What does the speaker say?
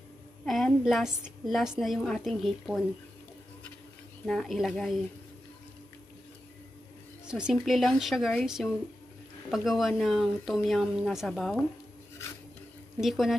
And last na yung ating hipon na ilagay. So, simple lang siya guys, yung paggawa ng tom yum na sabaw. Hindi ko na